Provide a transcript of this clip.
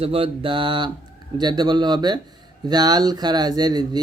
জবর দা, জের বললে হবে জাল খারাজের।